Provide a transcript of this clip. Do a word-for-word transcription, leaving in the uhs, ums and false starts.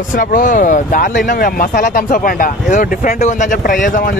వస్తున్నప్పుడు దారిలో విన్నాం మసాలా థమ్స్అప్ అంట, ఏదో డిఫరెంట్గా ఉందని చెప్పి ట్రై చేద్దామని.